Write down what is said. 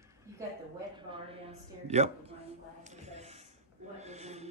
You got the wet bar downstairs. Yep. With the wine glasses. That's what is in.